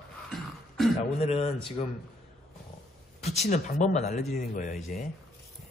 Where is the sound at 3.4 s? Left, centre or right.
Left.